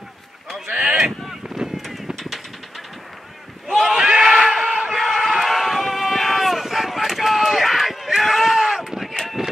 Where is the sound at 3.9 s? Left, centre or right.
Centre.